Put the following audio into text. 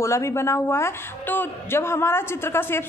गोला भी बना हुआ है। तो जब हमारा चित्र का शेप